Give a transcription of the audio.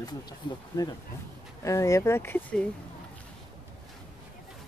얘보다 조금 더 큰 애 같아. 어, 얘보다 크지.